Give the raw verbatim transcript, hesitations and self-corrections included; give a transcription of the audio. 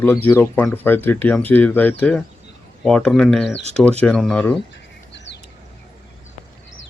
Zero point five three T M C అయితే వాటర్ని store చేయనున్నారు.